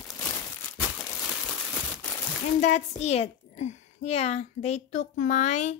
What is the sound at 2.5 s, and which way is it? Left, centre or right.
A woman's voice, left.